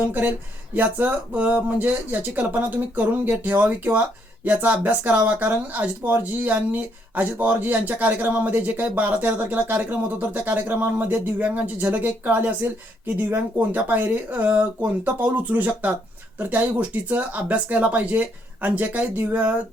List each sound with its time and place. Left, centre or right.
0.0 s speech: right